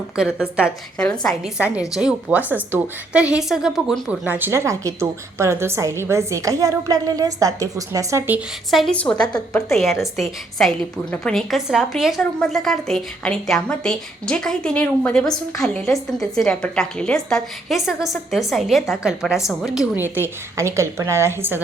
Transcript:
करत असतात, कारण सायलीचा निर्जयी उपवास असतो. तर हे सगळं बघून पूर्णाजीला राग येतो, परंतु सायलीवर जे काही आरोप लागलेले असतात ते फुसण्यासाठी सायली स्वतः तत्पर तयार असते. सायली पूर्णपणे कचरा प्रियाच्या रूममधला काढते आणि त्यामध्ये जे काही तिने रूममध्ये बसून खाल्लेलं असतं त्याचे रॅपर टाकलेले असतात. हे सगळं सत्य सायली आता कल्पनासमोर घेऊन येते आणि कल्पनाला हे सगळं.